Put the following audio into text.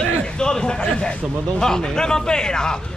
做袂使共恁骗。什么东西没有？咱讲八个啦哈。